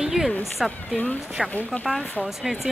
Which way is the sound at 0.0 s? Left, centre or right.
Centre.